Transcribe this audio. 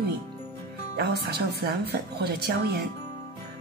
匀，然后撒上孜然粉或者椒盐。